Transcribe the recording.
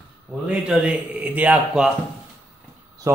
Un litro di acqua.